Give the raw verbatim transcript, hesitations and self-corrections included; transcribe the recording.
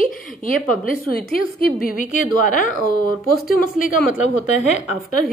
ये पब्लिश हुई थी उसकी बीवी के द्वारा। और पोस्ट्यूमसली का मतलब होता है आफ्टर।